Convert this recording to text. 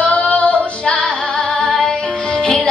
So shy.